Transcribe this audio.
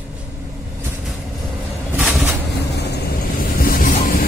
(no speech)